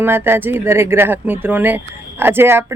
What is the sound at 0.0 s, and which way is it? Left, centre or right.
Speech, centre.